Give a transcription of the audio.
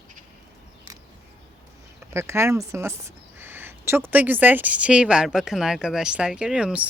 Bakar mısınız? Çok da güzel çiçeği var. Bakın arkadaşlar, görüyor musunuz?